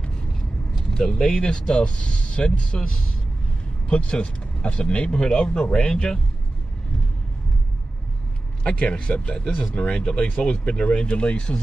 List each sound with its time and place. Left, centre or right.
0.8 s speech: centre
3.9 s speech: left
8.6 s speech: left